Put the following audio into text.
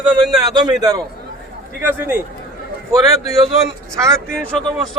জানেন না আদম হিদারো, ঠিক আছে নি? পরে দুইজন 350 বছর।